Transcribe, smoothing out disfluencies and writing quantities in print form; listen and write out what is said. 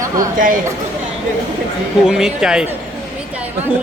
ภูมิใจ ภูมิใจ ภูมิใจมาก.